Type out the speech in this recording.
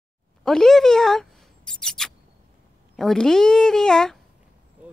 Olivia. Olivia.